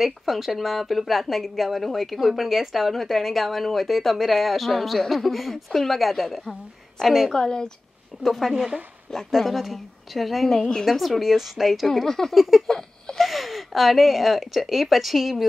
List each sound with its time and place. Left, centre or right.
0.0 s speech: centre
7.2 s a woman's voice: centre
8.2 s speech: centre
12.4 s a sound: centre
12.6 s a sound: centre
13.2 s speech: centre